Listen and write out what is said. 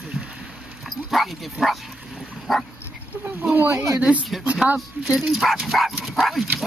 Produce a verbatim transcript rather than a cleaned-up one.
I want you to stop getting.